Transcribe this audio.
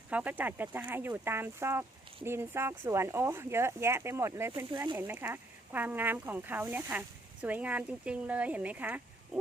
เขาก็จัดกระจายอยู่ตามซอกดินซอกสวนโอ้เยอะแยะไปหมดเลยเพื่อนๆเห็นไหมคะ ความงามของเขาเนี่ยค่ะ สวยงามจริงๆเลยเห็นไหมคะ